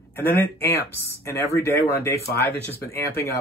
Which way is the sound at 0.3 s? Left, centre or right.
Centre.